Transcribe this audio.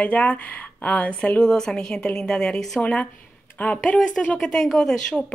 Allá. Saludos a mi gente linda de Arizona. Pero esto es lo que tengo de Shoppers.